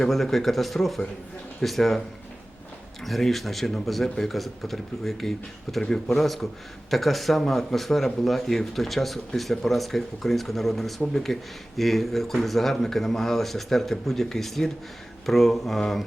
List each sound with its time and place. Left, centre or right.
0.0 s speech: centre
3.0 s speech: centre